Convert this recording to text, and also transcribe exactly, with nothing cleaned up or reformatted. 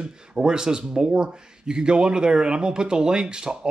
or where it says more. You can go under there, and I'm gonna put the links to